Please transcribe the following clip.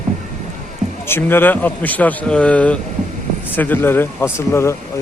Çimlere atmışlar sedirleri, hasırları.